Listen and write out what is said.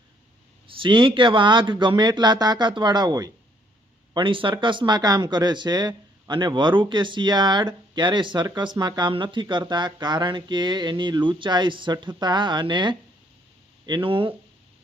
સિંહ કે વાઘ ગમે એટલા તાકાતવાળા હોય, પણ એ સર્કસમાં કામ કરે છે અને વરુ કે શિયાળ ક્યારેય સર્કસમાં કામ નથી કરતા, કારણ કે એની લુચાઈ, સઠતા અને એનું.